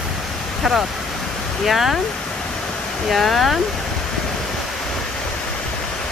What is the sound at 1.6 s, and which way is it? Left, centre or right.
Speech, centre.